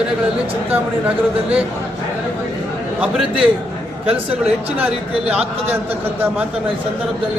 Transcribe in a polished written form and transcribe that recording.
ದಿನಗಳಲ್ಲಿ ಚಿಂತಾಮಣಿ ನಗರದಲ್ಲಿ ಅಭಿವೃದ್ಧಿ ಕೆಲಸಗಳು ಹೆಚ್ಚಿನ ರೀತಿಯಲ್ಲಿ ಆಗ್ತದೆ ಅಂತಕ್ಕಂಥ ಮಾತನ್ನು ಈ ಸಂದರ್ಭದಲ್ಲಿ.